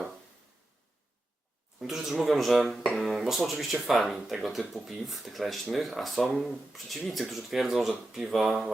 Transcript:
Niektórzy też mówią, że, bo są oczywiście fani tego typu piw, tych leśnych, a są przeciwnicy, którzy twierdzą, że piwa